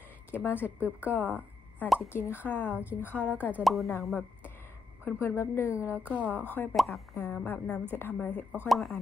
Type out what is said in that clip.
เก็บบ้านเสร็จปุ๊บก็อาจจะกินข้าว กินข้าวแล้วก็อาจจะดูหนังแบบ เพลินๆแป๊บนึง แล้วก็ค่อยไปอาบน้ำอาบน้ำเสร็จทำอะไรเสร็จก็ค่อยมาอ่าน